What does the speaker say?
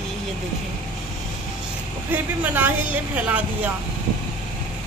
ये देखें, फिर भी मनाहिल ने फैला दिया।